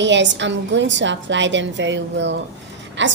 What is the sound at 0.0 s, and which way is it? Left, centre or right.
A woman's voice, right.